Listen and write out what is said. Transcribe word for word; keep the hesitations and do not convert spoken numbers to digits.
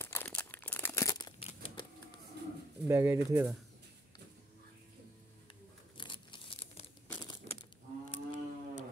ব্যাগে এটি থেকে দা।